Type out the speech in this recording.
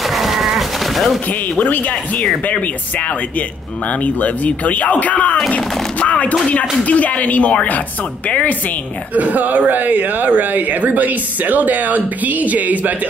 Okay, what do we got here? Better be a salad. Yeah, Mommy loves you, Cody. Oh, come on! Mom, I told you not to do that anymore. Oh, it's so embarrassing. All right, all right. Everybody settle down. PJ's about to